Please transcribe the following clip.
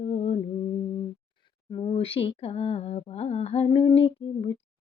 మూషికా వాహనునికి.